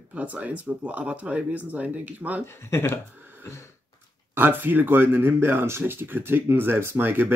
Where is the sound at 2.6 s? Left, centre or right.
Left.